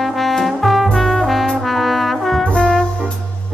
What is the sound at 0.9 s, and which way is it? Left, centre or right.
Brass instrument, centre.